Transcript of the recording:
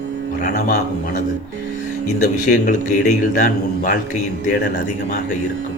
ரணமாகும் மனது. இந்த விஷயங்களுக்கு இடையில்தான் உன் வாழ்க்கையின் தேடல் அதிகமாக இருக்கும்.